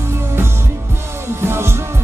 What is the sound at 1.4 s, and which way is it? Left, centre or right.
Music, right.